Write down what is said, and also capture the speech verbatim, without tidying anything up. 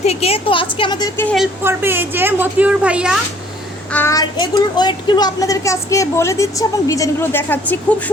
থেকে। তো আজকে আমাদেরকে হেল্প করবে এই যে মতিউর ভাইয়া। আর এগুলোর ওয়েটগুলো আপনাদেরকে আজকে বলে দিচ্ছি এবং ডিজাইনগুলো দেখাচ্ছি। খুব।